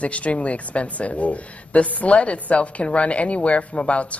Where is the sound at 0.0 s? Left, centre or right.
Left.